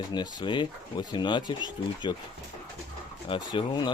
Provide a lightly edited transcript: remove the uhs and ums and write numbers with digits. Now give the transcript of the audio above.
Знесли 18 штучок. А всього у нас.